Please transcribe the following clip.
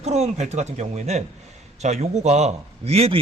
테프론 벨트 같은 경우에는 자, 요거가 위에도